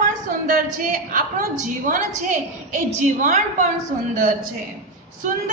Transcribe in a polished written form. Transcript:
પણ સુંદર છે, આપણું જીવન છે એ જીવન પણ સુંદર છે. સુંદર.